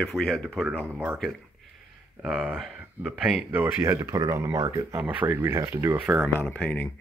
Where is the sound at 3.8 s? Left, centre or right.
Right.